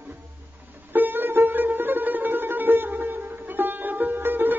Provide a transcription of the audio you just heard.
(no speech)